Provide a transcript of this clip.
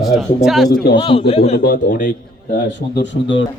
সুমন বন্ধুকে অসংখ্য ধন্যবাদ, অনেক সুন্দর সুন্দর।